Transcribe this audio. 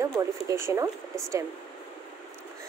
Modification of stem.